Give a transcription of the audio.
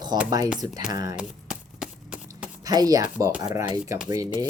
ขอใบสุดท้าย ไพ่อยากบอกอะไรกับเวเน